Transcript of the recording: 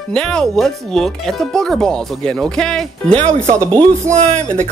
Now let's look at the booger balls again, okay? Now we saw the blue slime and the